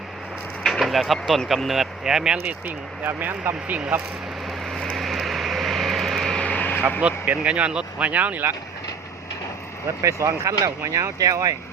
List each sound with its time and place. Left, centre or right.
0.6 s speech: centre
3.0 s speech: right
4.6 s vehicle: centre
6.4 s vehicle: left
7.0 s speech: centre
9.8 s speech: right